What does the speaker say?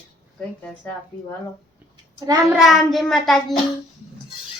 કઈ કે ચા પીવા હાલો. રામ રામ, જય માતાજી.